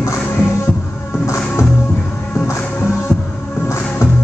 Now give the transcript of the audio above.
(no speech)